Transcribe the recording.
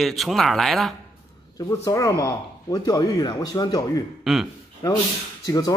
从哪儿来的？这不早上吗？我钓鱼去了，我喜欢钓鱼。然后这个早。